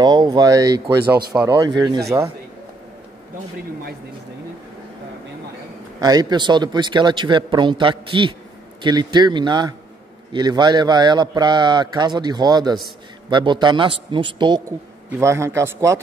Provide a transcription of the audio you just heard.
Vai coisar os farol, envernizar. Dá um brilho mais neles daí, né? Tá bem amarelo. Aí, pessoal, depois que ela tiver pronta aqui, que ele terminar, ele vai levar ela pra casa de rodas, vai botar nos tocos e vai arrancar as quatro.